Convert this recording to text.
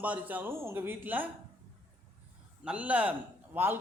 சம்பாதிச்சாலும் உங்கள் வீட்டில் நல்ல வாழ்க்கை.